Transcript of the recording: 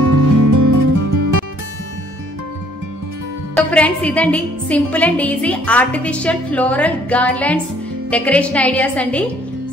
So friends, ఇదండి simple and easy artificial floral garlands decoration ideas అండి.